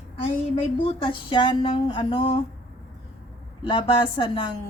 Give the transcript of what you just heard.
Ay may butas siya ng ano, labasan ng